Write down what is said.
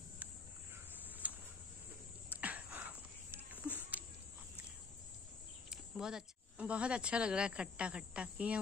बहुत अच्छा लग रहा है, खट्टा खट्टा।